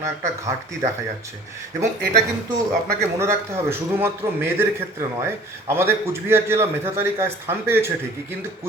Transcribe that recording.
একটা ঘাটতি দেখা যাচ্ছে। এবং এটা কিন্তু আপনাকে মনে রাখতে হবে, শুধুমাত্র মেয়েদের ক্ষেত্রে নয়, আমাদের কুচবিহার জেলা মেধা তালিকায় স্থান পেয়েছে ঠিকই, কিন্তু।